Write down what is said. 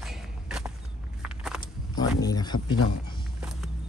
ฮอดนี่นะครับพี่น้อง